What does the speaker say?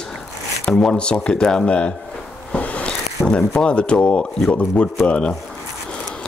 And one socket down there. And then by the door, you've got the wood burner.